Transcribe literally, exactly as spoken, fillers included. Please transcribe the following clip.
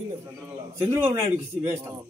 చంద్రబాబు నాయుడుకి వేస్తాం.